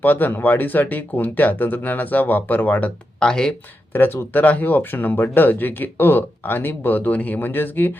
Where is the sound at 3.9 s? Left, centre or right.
Left.